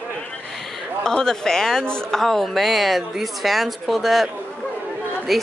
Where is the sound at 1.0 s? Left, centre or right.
Centre.